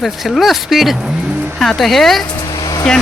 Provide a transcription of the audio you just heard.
ना स्पीड. हां, तर हे.